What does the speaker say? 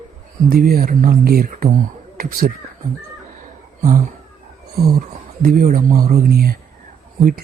திவ்யா 2 நாள் இங்கேயே இருக்கட்டும், ட்ரிப்ஸ் இருக்கட்டும். நான் ஒரு திவ்யாவோட அம்மா ரோகிணியை வீட்டில்.